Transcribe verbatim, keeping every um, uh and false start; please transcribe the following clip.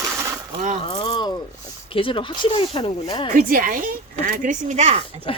어. 아, 계절을 확실하게 타는구나. 그지? 아이? 아, 그렇습니다. 자.